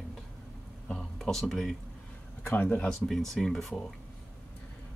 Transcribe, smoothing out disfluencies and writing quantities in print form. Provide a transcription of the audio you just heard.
Possibly a kind that hasn't been seen before.